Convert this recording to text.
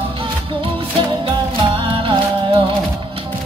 아무 생각 말아요.